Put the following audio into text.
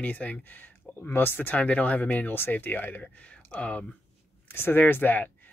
Anything. Most of the time they don't have a manual safety either. So there's that.